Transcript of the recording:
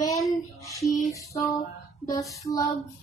When she saw the slugs.